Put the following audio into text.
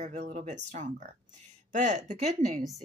A little bit stronger. But the good news